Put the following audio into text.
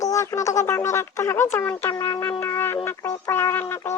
দিয়ে এখন এটাকে দমে রাখতে হবে, যেমনটা আমরা অন্যান্য রান্না করি, পোলাও রান্না করি।